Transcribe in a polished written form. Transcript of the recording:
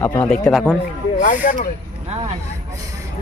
আপনারা দেখতে থাকুন।